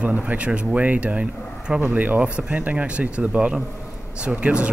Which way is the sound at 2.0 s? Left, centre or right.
Right.